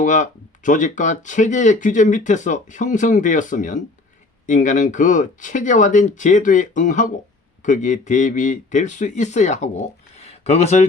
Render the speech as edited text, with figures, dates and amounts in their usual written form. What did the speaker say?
조직과 체계의 규제 밑에서 형성되었으면 인간은 그 체계화된 제도에 응하고 거기에 대비될 수 있어야 하고 그것을